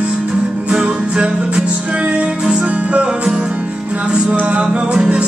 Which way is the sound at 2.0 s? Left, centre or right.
Right.